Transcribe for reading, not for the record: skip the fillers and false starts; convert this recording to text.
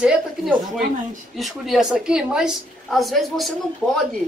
Que nem eu fui escolhi essa aqui, mas às vezes você não pode.